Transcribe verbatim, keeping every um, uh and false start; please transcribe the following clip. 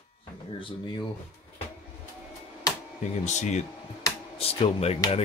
So here's the needle. You can see it still magnetic.